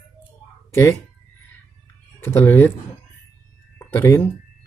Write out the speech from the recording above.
Oke, kita lilit, puterin.